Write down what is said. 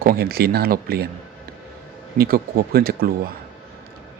คงเห็นสีหน้าเราเปลี่ยน นี่ก็กลัวเพื่อนจะกลัว